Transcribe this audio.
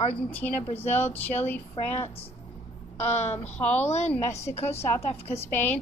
Argentina, Brazil, Chile, France, Holland, Mexico, South Africa, Spain.